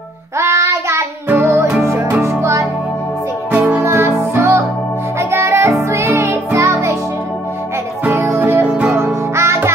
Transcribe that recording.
I got no church choir singing in my soul. I got a sweet salvation and it's beautiful. I got